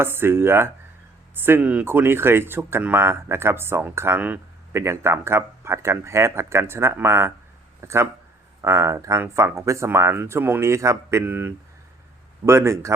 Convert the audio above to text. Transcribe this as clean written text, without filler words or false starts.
เสือ ซึ่งคู่นี้เคยชกกันมานะครับสองครั้งเป็นอย่างต่ำครับ ผัดกันแพ้ผัดกันชนะมานะครับ ทางฝั่งของเพชรสมานชั่วโมงนี้ครับเป็น เบอร์1ครับ